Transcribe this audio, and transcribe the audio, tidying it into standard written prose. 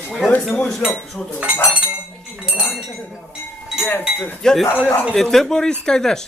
Борис, мою шляпку, що ти робиш? І ты, Бориска, йдеш?